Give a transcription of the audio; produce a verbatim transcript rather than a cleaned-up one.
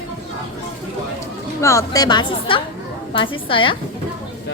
와, 어때? 맛있어? 맛있어요?